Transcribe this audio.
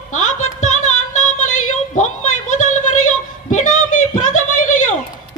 ஆபத்தான அண்ணாமலையும் பொம்மை முதல்வரையும் பினாமி பிரதமரையும்.